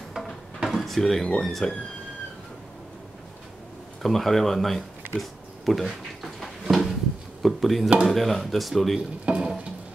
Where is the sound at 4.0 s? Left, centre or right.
Centre.